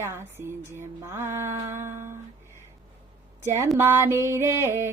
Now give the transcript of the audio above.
ဆင်ခြင်ပါ။ ကျန်းမာနေတဲ့